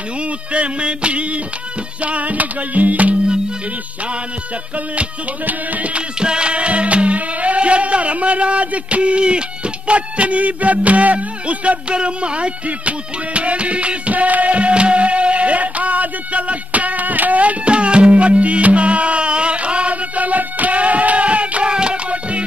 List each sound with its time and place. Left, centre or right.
0.5 s music: right
5.9 s music: right